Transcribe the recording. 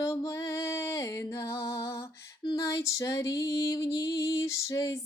Ромена, найчарівніше.